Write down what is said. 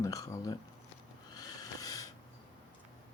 Але.